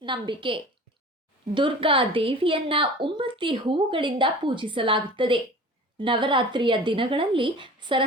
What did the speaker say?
ನಂಬಿಕೆ. ದುರ್ಗಾ ದೇವಿಯನ್ನ ಉಮ್ಮತ್ತಿ ಹೂವುಗಳಿಂದ ಪೂಜಿಸಲಾಗುತ್ತದೆ. ನವರಾತ್ರಿಯ ದಿನಗಳಲ್ಲಿ.